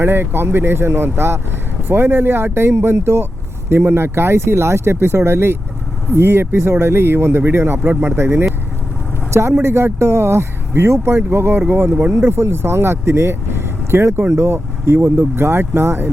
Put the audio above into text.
ಮಳೆ ಕಾಂಬಿನೇಷನ್ನು ಅಂತ. ಫೈನಲಿ ಆ ಟೈಮ್ ಬಂತು. ನಿಮ್ಮನ್ನು ಕಾಯಿಸಿ ಲಾಸ್ಟ್ ಎಪಿಸೋಡಲ್ಲಿ, ಈ ಎಪಿಸೋಡಲ್ಲಿ ಈ ಒಂದು ವಿಡಿಯೋನ ಅಪ್ಲೋಡ್ ಮಾಡ್ತಾಯಿದ್ದೀನಿ. ಚಾರ್ಮಾಡಿ ಘಾಟ್ ವ್ಯೂ ಪಾಯಿಂಟ್ಗೆ ಹೋಗೋವರೆಗೂ ಒಂದು ವಂಡರ್ಫುಲ್ ಸಾಂಗ್ ಹಾಕ್ತೀನಿ, ಕೇಳಿಕೊಂಡು ಈ ಒಂದು ಘಾಟ್ನ.